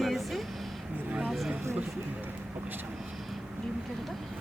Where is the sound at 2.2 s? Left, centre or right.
Right.